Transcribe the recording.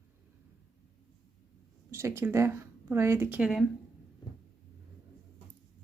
Bu şekilde buraya dikelim.